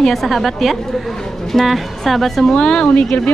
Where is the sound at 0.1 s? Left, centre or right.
Centre.